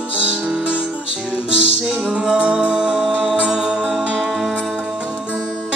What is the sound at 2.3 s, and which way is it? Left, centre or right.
Music, right.